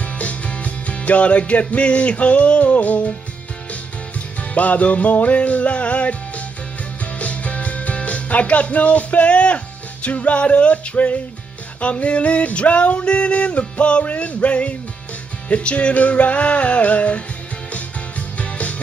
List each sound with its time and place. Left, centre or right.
0.0 s music: left
4.4 s music: left
10.0 s a sound: left
17.7 s music: left